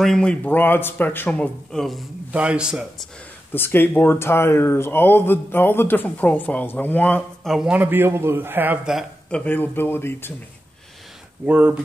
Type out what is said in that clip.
Extremely broad spectrum of die sets, the skateboard tires, all the different profiles. I want to be able to have that availability to me. Where